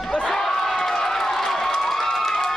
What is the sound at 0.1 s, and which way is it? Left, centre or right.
Crowd, centre.